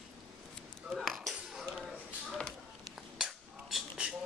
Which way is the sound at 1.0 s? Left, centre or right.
Centre.